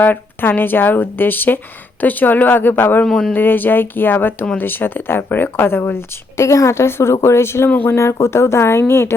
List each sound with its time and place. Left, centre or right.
0.0 s speech: left